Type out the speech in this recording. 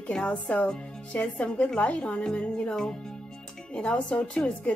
Can also shed some good light on them, and you know, and also too, it's good.